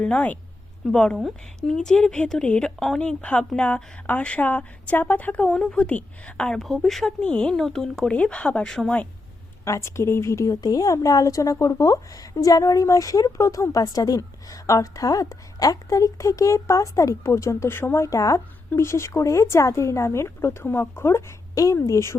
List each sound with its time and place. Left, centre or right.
0.0 s speech: centre
9.6 s a woman's voice: left